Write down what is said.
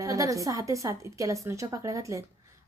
साधारण 6 ते 7 इतक्या लसणाच्या पाकळ्या घातल्यात.